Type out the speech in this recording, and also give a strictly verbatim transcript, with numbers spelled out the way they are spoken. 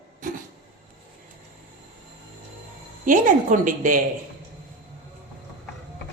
ಏನು ಅಂದ್ಕೊಂಡಿದ್ದೆ?